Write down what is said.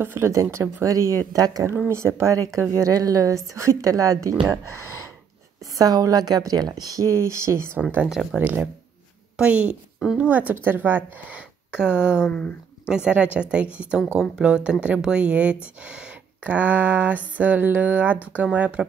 Tot felul de întrebări, dacă nu mi se pare că Viorel se uită la Adina sau la Gabriela. Și sunt întrebările. Păi, nu ați observat că în seara aceasta există un complot între băieți ca să-l aducă mai aproape?